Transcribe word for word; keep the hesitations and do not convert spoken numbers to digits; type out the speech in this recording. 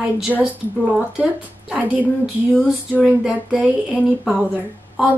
I just blotted. I didn't use during that day any powder. On